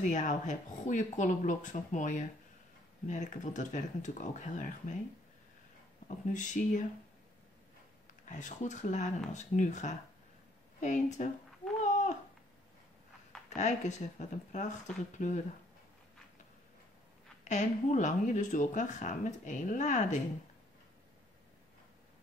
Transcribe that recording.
Materiaal heb, goede colorblocks van mooie merken, want dat werkt natuurlijk ook heel erg mee. Ook nu zie je, hij is goed geladen en als ik nu ga painten, wow, kijk eens even wat een prachtige kleuren. En hoe lang je dus door kan gaan met één lading.